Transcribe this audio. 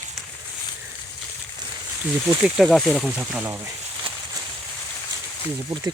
এই যে প্রত্যেকটা গাছ এরকম ঝাঁকড়ালো হবে, এই যে প্রত্যেক।